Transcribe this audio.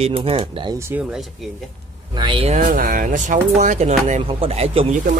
Luôn ha, để xíu em lấy sạc zin chứ. Này á, là nó xấu quá cho nên em không có để chung với cái.